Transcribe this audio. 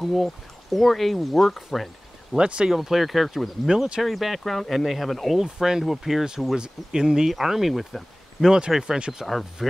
School, or a work friend. Let's say you have a player character with a military background and they have an old friend who appears who was in the army with them. Military friendships are very